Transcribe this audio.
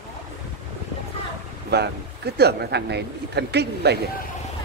Vâng, cứ tưởng là thằng này bị thần kinh bầy nhỉ.